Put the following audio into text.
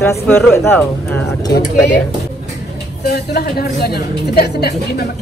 Transfer Road tau. Ha, okey, tempat dia. So itulah harga-harganya. Sedap-sedap boleh makan.